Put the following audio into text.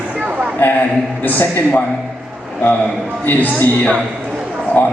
And the second one is the on.